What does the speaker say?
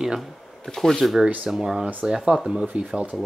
You know, the cords are very similar, honestly. I thought the Mophie felt a